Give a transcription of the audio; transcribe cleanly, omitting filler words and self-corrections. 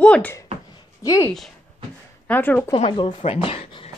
Wood. Jeez. Now to look for my girlfriend.